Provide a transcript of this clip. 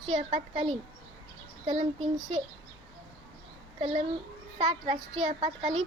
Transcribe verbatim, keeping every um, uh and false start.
आपत्कालीन. कलम तीनशे कलम साठ राष्ट्रीय आपत्कालीन.